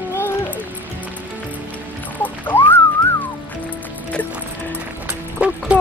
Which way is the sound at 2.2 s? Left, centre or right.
Left.